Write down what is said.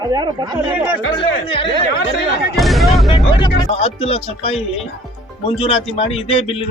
10 ಲಕ್ಷ ರೂಪಾಯಿ ಮಂಜೂರಾತಿ ಮಾಡಿ ಇದೇ ಬಿಲ್.